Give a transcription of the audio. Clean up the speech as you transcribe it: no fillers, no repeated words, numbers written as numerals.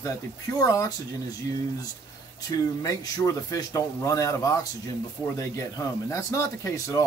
That the pure oxygen is used to make sure the fish don't run out of oxygen before they get home. And that's not the case at all.